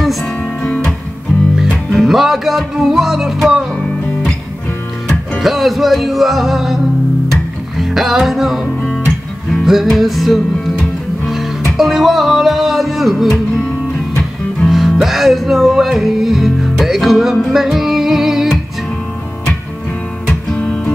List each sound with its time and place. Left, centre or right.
0.6 s guitar: centre
1.6 s music: centre
5.4 s music: centre
7.8 s music: centre
8.8 s music: centre
9.7 s music: centre
11.7 s music: centre
14.7 s music: centre
20.5 s guitar: left